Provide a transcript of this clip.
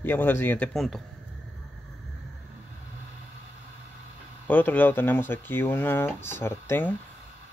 Y vamos al siguiente punto. Por otro lado tenemos aquí una sartén.